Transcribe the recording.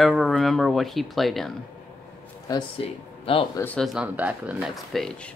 Ever remember what he played in. Let's see. Oh, this says on the back of the next page.